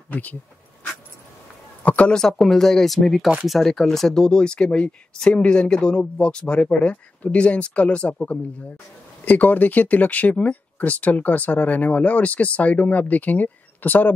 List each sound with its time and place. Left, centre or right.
0.1 s speech: left
1.8 s a sound: left
2.1 s speech: centre; by 8.2 s left
9.2 s speech: left